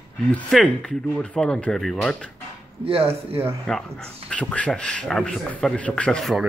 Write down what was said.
You think you do it voluntary, right? Yes, yeah. Yeah. Success. I'm very successful.